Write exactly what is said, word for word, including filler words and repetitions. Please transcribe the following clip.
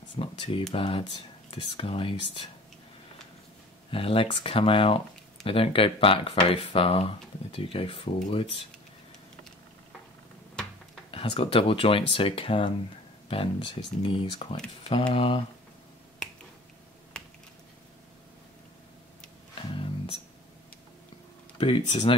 It's not too bad disguised. Uh, legs come out. They don't go back very far, but they do go forwards. It has got double joints, so it can bend his knees quite far. And boots, there's no